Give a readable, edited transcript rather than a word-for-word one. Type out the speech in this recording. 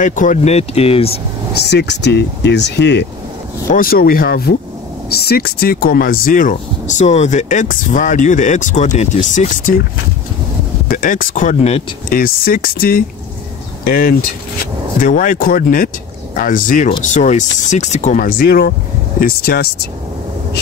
Y coordinate is 60 is here. Also we have 60 comma 0. So the x value, the x coordinate is 60. The x coordinate is 60 and the y coordinate are 0. So it's 60 comma 0 is just